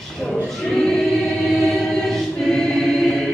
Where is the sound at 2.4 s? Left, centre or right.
Centre.